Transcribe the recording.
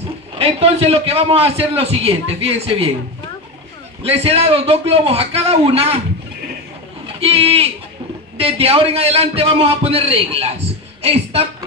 Entonces lo que vamos a hacer es lo siguiente, fíjense bien. Les he dado dos globos a cada una y desde ahora en adelante vamos a poner reglas. Esta